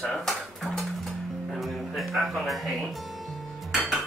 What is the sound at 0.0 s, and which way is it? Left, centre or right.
Speech, centre.